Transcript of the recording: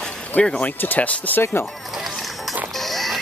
We are going to test the signal.